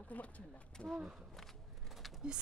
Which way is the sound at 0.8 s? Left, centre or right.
Left.